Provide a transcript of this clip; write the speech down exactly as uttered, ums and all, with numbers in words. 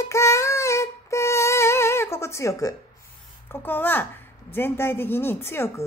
帰って、ここ強く。ここは全体的に強く。